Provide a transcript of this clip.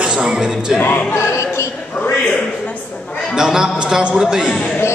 Some with him too. No, not, it starts with a B.